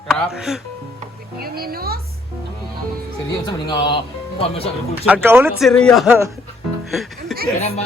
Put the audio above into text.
Crap. Leguminous. Seryoso man nga kuan mo sa agriculture. Ang kaulit si Ria. Kaya.